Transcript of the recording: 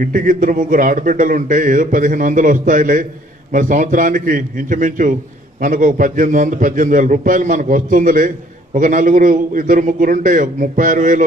ఇంటికి ఇద్దరు ముగ్గురు ఆడబిడ్డలు ఉంటే ఏదో 1500 వస్తాయిలే, మరి సంవత్సరానికి ఇంచుమించు మనకు 18,000 రూపాయలు మనకు వస్తుందిలే, ఒక నలుగురు ఇద్దరు ముగ్గురు ఉంటే 36,000.